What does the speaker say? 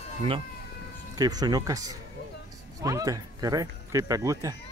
Nu, kaip šuniukas. Smulte, gerai, kaip eglutė.